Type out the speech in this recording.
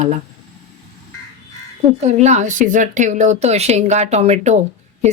कुकरला शिजत ठेवलं होतं शेंगा, टोमॅटो हे.